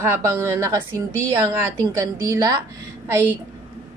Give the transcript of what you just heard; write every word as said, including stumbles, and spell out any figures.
Habang nakasindi ang ating kandila ay